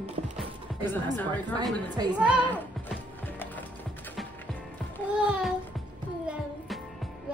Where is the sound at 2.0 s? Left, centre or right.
Centre.